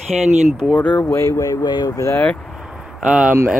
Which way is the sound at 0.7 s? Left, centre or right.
Left.